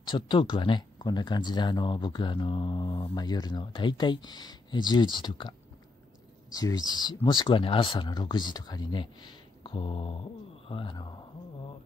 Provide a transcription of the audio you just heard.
ちょっとトークはね、こんな感じで僕まあ、夜のだいたい10時とか11時、もしくはね、朝の6時とかにね、こう、